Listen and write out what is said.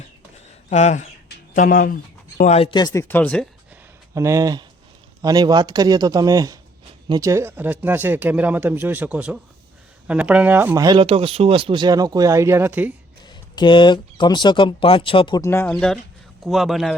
આ તમામ ઐતિહાસિક સ્થળ છે. અને આની વાત કરીએ તો તમે નીચે રચના છે, કેમેરામાં તમે જોઈ શકો છો. અને આપણને આ મહેલ હતો કે શું વસ્તુ છે એનો કોઈ આઈડિયા નથી, કે કમસે કમ 5-6 ફૂટના અંદર કૂવા બનાવે.